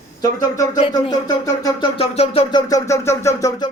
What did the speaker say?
Chop, chop, chop, chop, chop, chop, chop, chop, chop, chop, chop, chop, chop, chop, chop, chop, chop, chop.